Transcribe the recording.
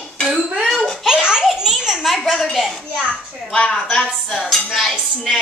Boo Boo? Hey, I didn't name him. My brother did. Yeah, true. Wow, that's a nice name.